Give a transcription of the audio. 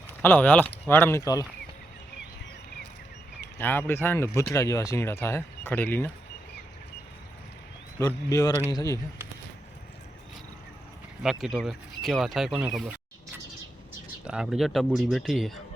હાલો હવે, હાલો વાડામાં નીકળો, હાલો. આ આપણી થાય ને ભૂતળા જેવા શિંગડા થાય ખડેલીના. 1.5-2 વર્ષની થઈ છે. બાકી તો હવે કેવા થાય કોને ખબર. તો આપણે જો ટબુડી બેઠી છે.